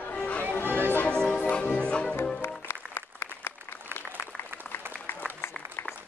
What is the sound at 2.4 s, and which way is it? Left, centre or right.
Music, left.